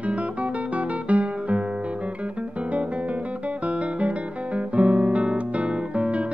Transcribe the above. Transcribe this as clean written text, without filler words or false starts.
(no speech)